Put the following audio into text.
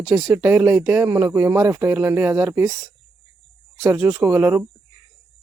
వచ్చేసి టైర్లు అయితే మనకు ఎంఆర్ఎఫ్ టైర్లు అండి, 1000 పీస్. ఒకసారి చూసుకోగలరు.